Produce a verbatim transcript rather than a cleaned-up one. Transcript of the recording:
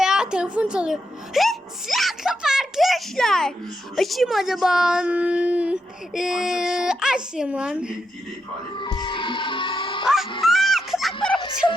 Ya telefon çalıyor. He, silah kapı arkadaşlar. Açayım acaba? Hmm, Ee, açayım lan. Netliğiyle ifade etmek isterim ki Ah, ah, kulaklarım.